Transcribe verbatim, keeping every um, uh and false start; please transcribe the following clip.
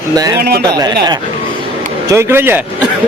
നേരത്തെ തന്നെ. ചോദിക്കണില്ലേ?